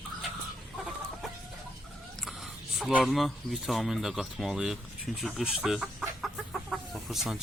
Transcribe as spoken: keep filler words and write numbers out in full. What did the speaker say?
Sularına vitamin də qatmalıyıq. Çünki qışdır. Baxırsan.